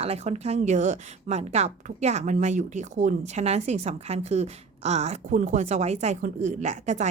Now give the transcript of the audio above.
อะไรค่อนข้างเยอะ เหมือนกับทุกอย่างมันมาอยู่ที่คุณ ฉะนั้นสิ่งสำคัญคือคุณควรจะไว้ใจคนอื่นและกระจาย